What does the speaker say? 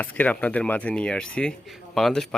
আজকের আপনাদের মাঝে নিয়ে আসছি বাংলাদেশ।